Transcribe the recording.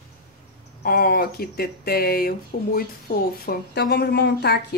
Ó, que teteia, ficou muito fofa. Então vamos montar aqui.